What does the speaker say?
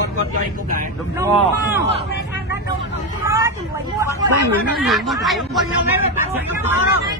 គាត់យកគប់ដែរ ដុំថ្ម ខាងដល់ដុំថ្មជាមួយមួក គាត់រឿងហ្នឹងរឿង ប្រពន្ធខ្ញុំឯងបាក់ត។